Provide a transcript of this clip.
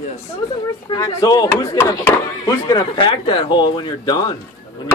That was the worst French So who's gonna pack that hole when you're done?